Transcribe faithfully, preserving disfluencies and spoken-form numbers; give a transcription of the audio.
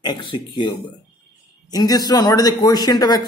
X cube. In this one, what is the quotient of x?